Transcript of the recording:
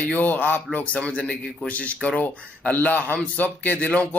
आप लोग समझने की कोशिश करो। अल्लाह हम सब के दिलों को।